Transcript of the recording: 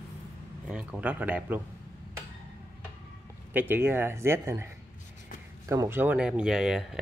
Còn rất là đẹp luôn. Cái chữ Z này nè. Có một số anh em về.